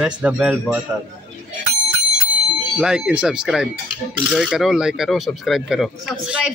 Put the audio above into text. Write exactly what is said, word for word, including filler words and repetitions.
Press the bell button. Like and subscribe. Enjoy karo, like karo, subscribe karo. Subscribe.